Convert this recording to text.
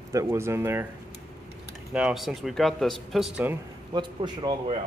that was in there. Now, since we've got this piston, let's push it all the way out.